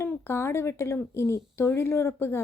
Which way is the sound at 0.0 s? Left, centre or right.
Left.